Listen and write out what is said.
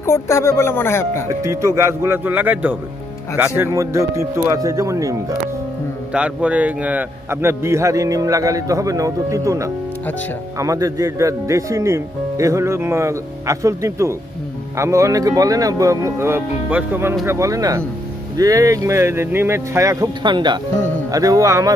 করতে হবে বলে মনে হয় আপনার? তিতো গাছগুলো তো লাগাইতে হবে। গাছের মধ্যেও তিতো আছে, যেমন নিম গাছ। তারপরে আপনার বিহারি নিম লাগালে তো হবে না, ও তো তিতো না। আচ্ছা। আমাদের যেটা দেশি নিম, এ হলো আসল তিতো। আমরা অনেকে বলে না, বয়স্ক মানুষরা বলে না যে এই নিমের ছায়া খুব ঠান্ডা, আরে ও আমার।